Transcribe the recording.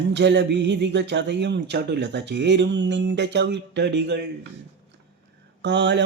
ചഞ്ചല ഭീതികൾ ചതയും ചടുലത ചേരും നിന്റെ ചവിട്ടടികൾ. കാലം.